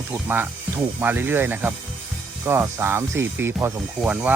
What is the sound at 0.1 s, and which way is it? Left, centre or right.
Speech, centre.